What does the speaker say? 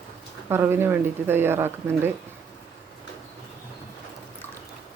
വറവിന് വേണ്ടിയിട്ട് തയ്യാറാക്കുന്നുണ്ട്.